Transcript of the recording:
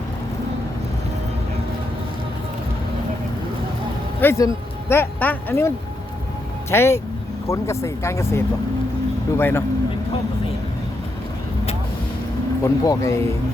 เฮ้ยส่วนแต่ตาอันนี้มัน ใช้ขนเกษตรการเกษตรป่ะ ดูไปเนาะ เป็นชอบเกษตร ขนพวกไอ้